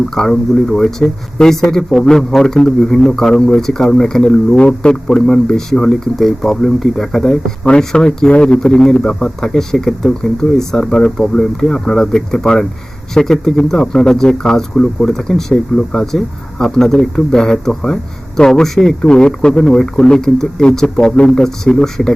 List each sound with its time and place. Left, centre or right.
0.1 s speech: centre
4.3 s speech: left